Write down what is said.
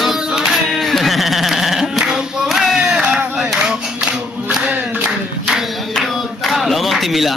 לא אמרתי מילה.